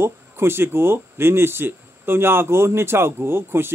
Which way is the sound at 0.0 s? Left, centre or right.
Right.